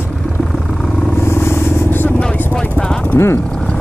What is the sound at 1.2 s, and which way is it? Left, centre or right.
Vehicle, left.